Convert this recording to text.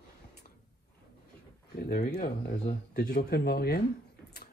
Okay, there we go. There's a digital pinball game.